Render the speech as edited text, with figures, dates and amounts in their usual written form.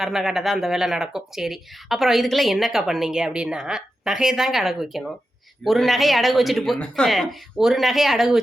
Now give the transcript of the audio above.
கருணாக்காட்ட தான் அந்த வேலை நடக்கும். சரி, அப்புறம் இதுக்கெல்லாம் என்னக்கா பண்ணீங்க அப்படின்னா, நகையை தாங்க அடகு வைக்கணும். ஒரு நகையை அடகு வச்சுட்டு போய், ஒரு நகையை அடகு.